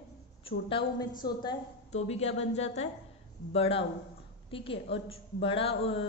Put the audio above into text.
छोटा ऊ मिक्स होता है तो भी क्या बन जाता है, बड़ा ऊ, ठीक है। और बड़ा।